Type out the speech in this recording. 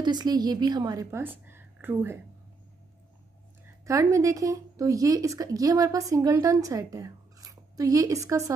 तो इसलिए ये भी हमारे पास ट्रू है। थर्ड में देखें तो ये हमारे पास सिंगलटन सेट है, तो ये इसका सब